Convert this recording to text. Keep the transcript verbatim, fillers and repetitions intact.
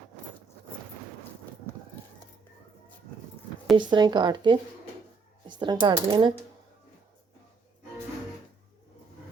इस तरह ही काट के इस तरह काट लेना।